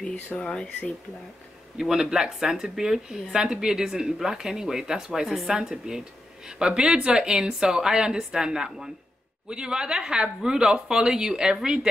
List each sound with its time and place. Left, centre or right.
0.4 s speech: centre
1.8 s speech: centre